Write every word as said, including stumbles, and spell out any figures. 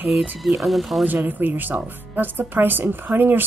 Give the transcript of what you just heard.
To be unapologetically yourself. That's the price in putting yourself